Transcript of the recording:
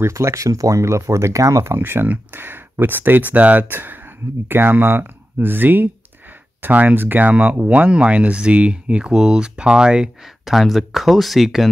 Reflection formula for the gamma function, which states that gamma z times gamma 1 minus z equals pi times the cosecant.